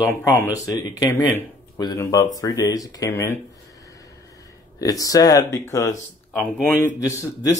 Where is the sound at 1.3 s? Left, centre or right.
Centre.